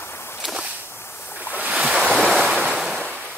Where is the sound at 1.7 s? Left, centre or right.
Centre.